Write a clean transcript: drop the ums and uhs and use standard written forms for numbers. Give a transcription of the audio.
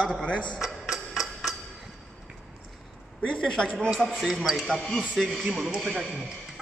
Parece. Eu ia fechar aqui pra mostrar pra vocês, mas tá tudo seco aqui, mano. Não vou fechar aqui não.